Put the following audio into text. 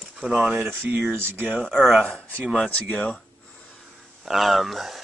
Put on it a few years ago, or a few months ago.